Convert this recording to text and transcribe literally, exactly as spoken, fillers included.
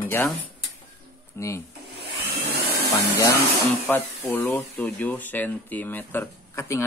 Panjang nih, panjang empat puluh tujuh sentimeter. Katingal.